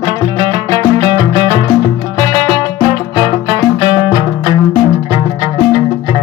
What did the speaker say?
(no speech)